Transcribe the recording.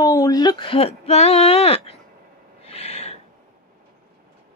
Oh, look at that.